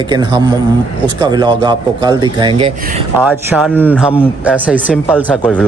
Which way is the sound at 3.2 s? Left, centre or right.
Centre.